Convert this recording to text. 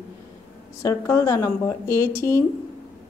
Circle the number 18.